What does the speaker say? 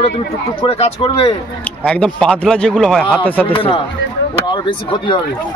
তুমি টুকটুক করে কাজ করবে, একদম পাতলা যেগুলো হয় হাতের সাথে না, ওটা আরো বেশি ক্ষতি হবে।